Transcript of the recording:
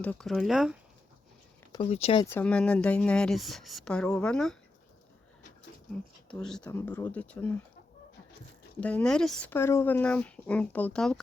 До кроля. Получається, в мене Дайнеріс спарована. Тоже там бродить воно. Дайнеріс спарована, Полтавка.